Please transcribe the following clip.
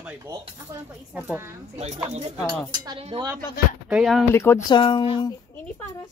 Ako lang po isa, Opo. ma'am. Oo. Duwa pa ga. Kay ang likod sang Ini para.